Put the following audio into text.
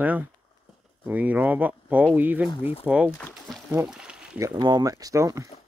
Well, wee Robert, Paul even, wee Paul. Look, get them all mixed up.